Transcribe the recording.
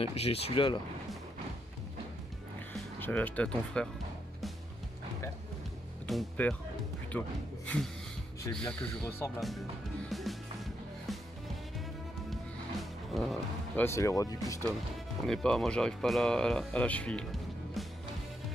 J'ai celui-là là. J'avais acheté à ton frère. Père. À ton père, plutôt. J'ai bien que je ressemble, hein, mais... Ah, ouais, c'est les rois du custom. On n'est pas, moi j'arrive pas là à la cheville.